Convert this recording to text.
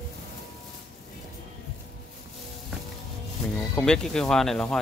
Mình cũng không biết cái cây hoa này là hoa.